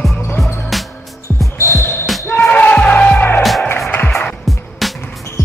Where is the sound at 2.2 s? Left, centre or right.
Left.